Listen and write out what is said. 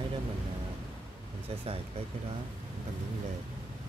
Đó mình sẽ xài cái đó, không thành vấn đề.